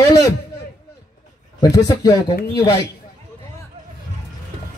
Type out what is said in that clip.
Lên. Bên phía Sóc Dầu cũng như vậy.